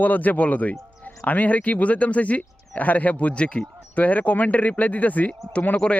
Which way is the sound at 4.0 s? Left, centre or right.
Left.